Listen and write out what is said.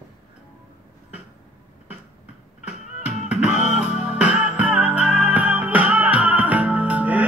(no speech)